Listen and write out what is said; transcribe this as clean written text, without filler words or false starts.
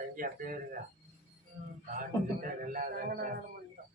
இங்கே அப்படியே இருங்க. காட்டுக்கிட்ட நல்லா.